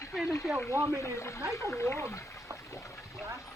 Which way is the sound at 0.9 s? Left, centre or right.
Left.